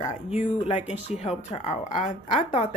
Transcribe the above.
Got you, like, and she helped her out. I thought